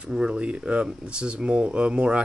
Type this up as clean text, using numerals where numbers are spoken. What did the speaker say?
really, this is more